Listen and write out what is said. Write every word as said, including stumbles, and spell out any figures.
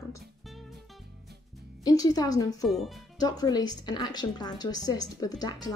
In two thousand and four, D O C released an action plan to assist with the dactylisation.